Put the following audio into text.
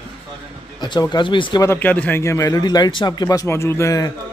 अच्छा वकास भाई, इसके बाद आप क्या दिखाएंगे हमें? LED lights आपके पास मौजूद हैं।